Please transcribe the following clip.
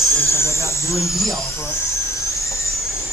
Looks like I got Billy B out front.